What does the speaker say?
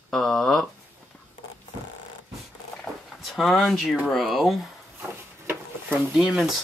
Up. Tanjiro from Demon.